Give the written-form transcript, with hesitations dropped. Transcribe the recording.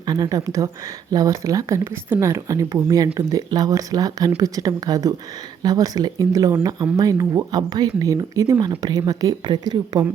అనడంతో లవర్స్లా కనిపిస్తున్నారు అని భూమి అంటుంది. లవర్స్లా కనిపించటం కాదు, లవర్స్లే. ఇందులో ఉన్న అమ్మాయి నువ్వు, అబ్బాయి నేను, ఇది మన ప్రేమకి ప్రతిరూపం.